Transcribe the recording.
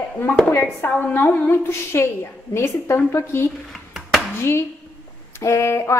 Uma colher de sal não muito cheia, nesse tanto aqui de